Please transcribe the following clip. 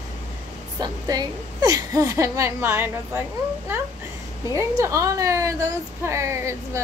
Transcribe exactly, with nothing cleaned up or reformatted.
Something. My mind was like, mm, no, needing to honor those parts, but.